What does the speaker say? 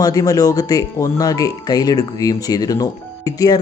മാധ്യമ ലോകത്തെ ഒന്നാകെ കയ്യിലെടുക്കുകയും ചെയ്തിരുന്നു.